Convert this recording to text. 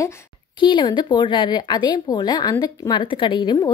கீழே வந்து போடுறாரு. அதே போல் அந்த மரத்துக்கடியிலும்.